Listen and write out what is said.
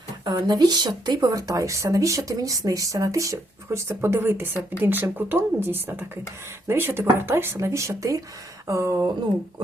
Навіщо ти повертаєшся? Навіщо ти мені снишся? Навіщо хочеться подивитися під іншим кутом, дійсно таки. Навіщо ти повертаєшся? Навіщо ти ну,